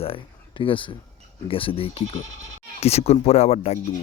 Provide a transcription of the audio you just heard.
যায়, ঠিক আছে? গেছে দেখি কী করে। কিছুক্ষণ পরে আবার ডাক দিব।